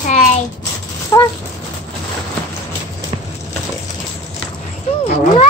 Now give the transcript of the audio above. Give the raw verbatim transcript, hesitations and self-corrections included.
Hey. Come on.